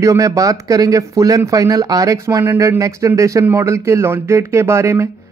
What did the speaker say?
Video में बात करेंगे full and final RX 100 next generation model के लॉन्च डेट के बारे में।